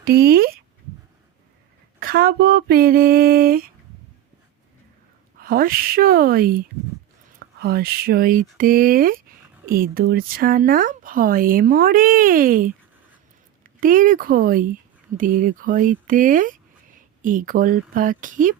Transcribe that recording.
খাবো পেরে। হর্ষই, হর্ষইতে ইঁদুর ছানা ভয়ে মরে। দীর্ঘই, দীর্ঘইতে ঈগল পাখি।